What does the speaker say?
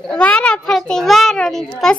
વારા ફરતી વારો.